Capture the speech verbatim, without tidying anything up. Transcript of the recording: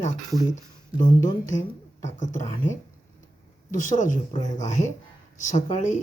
नाकपुडीत दोन दोन थेंब टाकत राहणे. दुसरा जो प्रयोग आहे, सकाळी.